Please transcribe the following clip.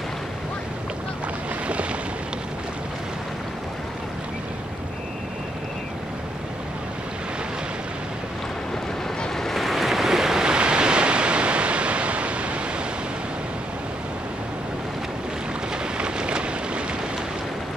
(no speech)